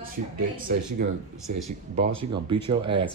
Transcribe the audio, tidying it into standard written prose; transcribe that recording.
They say she gonna say she boss, she gonna beat your ass.